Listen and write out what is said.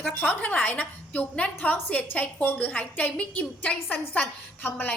กระท้องทั้งหลายนะ จุกแน่นท้องเสียดชายโครงหรือหายใจไม่อิ่มใจสั่นๆทำอะไร